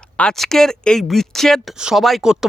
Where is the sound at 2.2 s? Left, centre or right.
Centre.